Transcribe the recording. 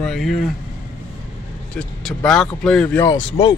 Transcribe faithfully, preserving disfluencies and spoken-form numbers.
Right here. Just tobacco play if y'all smoke.